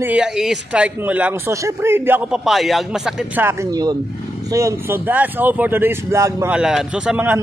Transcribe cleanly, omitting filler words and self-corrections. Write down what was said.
I-strike mo lang. So syempre hindi ako papayag, masakit sa akin yun. So yun, so that's all for today's vlog, mga lalab. So sa mga